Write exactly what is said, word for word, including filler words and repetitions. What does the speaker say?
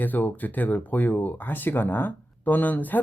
계속 주택을 보유하시거나 또는 새로